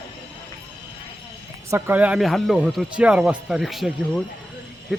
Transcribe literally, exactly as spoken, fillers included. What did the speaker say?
सकाळी आम्ही हल्लो होतो चार वाजता रिक्षा घेऊन.